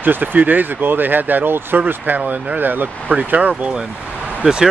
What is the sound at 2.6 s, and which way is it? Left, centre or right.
Speech, right.